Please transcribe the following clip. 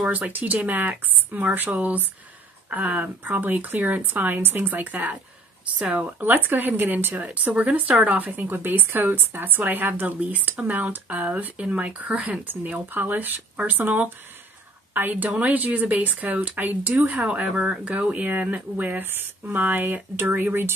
Like TJ Maxx, Marshalls, probably clearance finds, things like that. So let's go ahead and get into it. So we're going to start off, I think, with base coats. That's what I have the least amount of in my current nail polish arsenal. I don't always use a base coat. I do, however, go in with my Duri.